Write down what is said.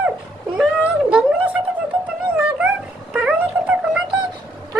না, এই বেঙ্গুলের সাথে যদি তুমি লাগো তাহলে কিন্তু তোমাকে।